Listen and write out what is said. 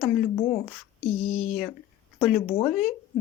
Там любов. І по любові.